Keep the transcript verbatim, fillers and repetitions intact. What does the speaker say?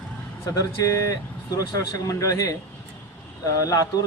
सदरचे सुरक्षा रक्षक मंडळ हे अ, लातूर.